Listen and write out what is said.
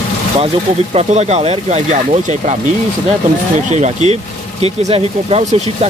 Fazer o convite pra toda a galera que vai vir à noite aí pra missa, né? Estamos com festejo aqui. Quem quiser vir comprar, o seu Chico tá